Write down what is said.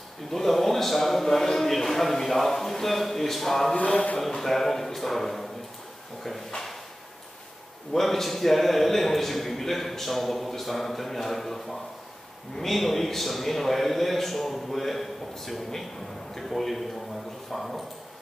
Il dollarone serve per dire prendimi l'output e espandilo all'interno di questa variabile. Ok. Vmctrl è un eseguibile che possiamo dopo testare nel terminale cosa fa. Meno x meno l sono due opzioni che poi vediamo mai cosa fanno.